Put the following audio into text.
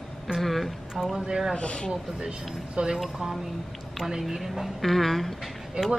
I was there as a pool position, so they would call me when they needed me. It was.